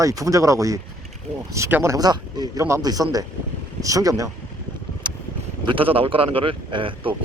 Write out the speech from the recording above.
이 부분 제거라고 쉽게 한번 해보자 이런 마음도 있었는데 쉬운 게 없네요. 물 터져 나올 거라는 거를 또.